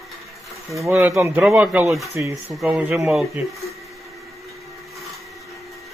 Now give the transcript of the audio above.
Може, там дрова колоть в цій соковижималці.